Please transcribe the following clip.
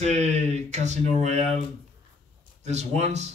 Say Casino Royale, there's once.